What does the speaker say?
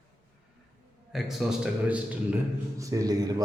എക്സോസ്റ്റൊക്കെ വെച്ചിട്ടുണ്ട് സീലിങ്ങിൽ.